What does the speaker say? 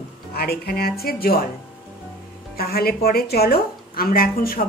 আর এখানে আছে জল। তাহলে পরে চলো আমরা এখন সব।